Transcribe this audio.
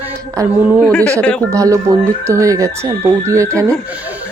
আর মুনুও ওদের সাথে খুব ভালো বন্ধুত্ব হয়ে গেছে। আর বৌদিও এখানে।